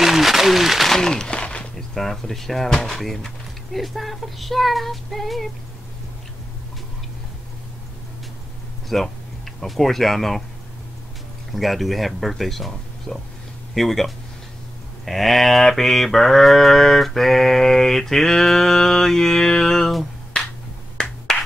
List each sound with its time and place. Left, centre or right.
0.0 s a sound: centre
0.9 s a sound: centre
1.8 s speech: centre
8.8 s speech: centre
11.5 s speech: centre
15.0 s mantra: centre
21.0 s finger snapping: centre